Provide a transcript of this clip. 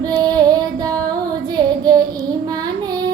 দাও জেগে ইমানে।